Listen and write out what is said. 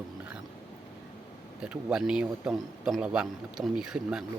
นะครับ แต่ทุกวันนี้ก็ต้องระวังครับต้องมีขึ้นบ้างลง